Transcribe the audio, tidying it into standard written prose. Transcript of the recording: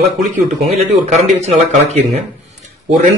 நல்லா குலுக்கி விட்டுக்கோங்க. இல்லாட்டி ஒரு கரண்டி வச்சு நல்லா கலக்கிடுங்க. ஒரு 2